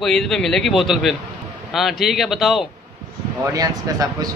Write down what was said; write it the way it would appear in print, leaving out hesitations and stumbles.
ईद पे मिलेगी बोतल फिर। हाँ ठीक है, बताओ। ऑडियंस पे सब कुछ।